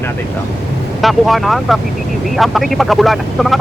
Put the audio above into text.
Natin ito. Nakuhanan sa CCTV ang pakikipaghabulan sa mga